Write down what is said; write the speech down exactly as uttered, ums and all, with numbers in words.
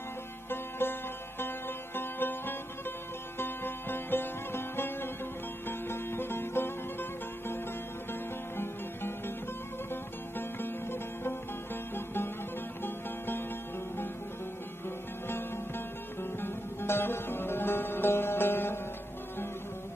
(no speech)